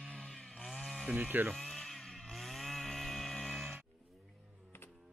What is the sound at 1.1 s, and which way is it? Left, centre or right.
Speech, right.